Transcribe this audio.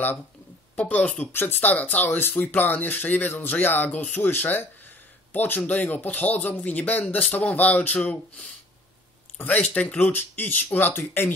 Po prostu przedstawia cały swój plan, jeszcze nie wiedząc, że ja go słyszę. Po czym do niego podchodzę, mówi: nie będę z tobą walczył. Weź ten klucz, idź uratuj.